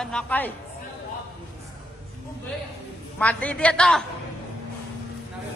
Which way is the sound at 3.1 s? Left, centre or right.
Centre.